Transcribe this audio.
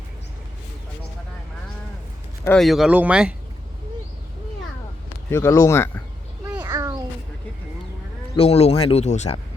เออ อยู่กับลุงไหม ไม่เอา อยู่กับลุงอ่ะ ไม่เอา ลุงให้ดูโทรศัพท์